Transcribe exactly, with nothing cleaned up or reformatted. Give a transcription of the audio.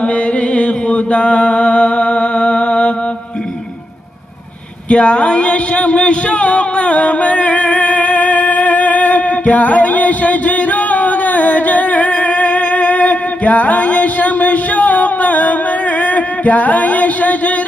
मेरे खुदा। क्या ये शम्सो कमर, क्या ये शजरो गजर, क्या ये शम्सो कमर, क्या ये शजर।